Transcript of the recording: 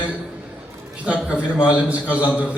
Kitap Kafe'ye mahallemizi kazandırdı.